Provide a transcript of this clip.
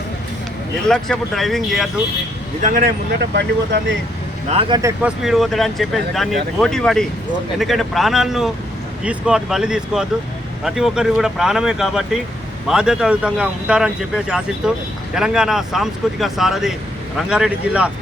నిర్లక్ష్యపు డ్రైవింగ్ చేయొద్దు. నిజంగానే ముందట బండి పోతుంది, నాకంటే ఎక్కువ స్పీడ్ పోతాడు అని చెప్పేసి దాన్ని పోటీ పడి, ఎందుకంటే ప్రాణాలను తీసుకోవద్దు, బలి తీసుకోవద్దు. ప్రతి ఒక్కరి కూడా ప్రాణమే కాబట్టి బాధ్యతాయుతంగా ఉంటారని చెప్పేసి ఆశిస్తూ తెలంగాణ సాంస్కృతిక సారథి రంగారెడ్డి జిల్లా.